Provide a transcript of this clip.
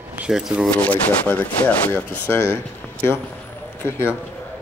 She acted a little like that by the cat, we have to say. Heel. Good heel.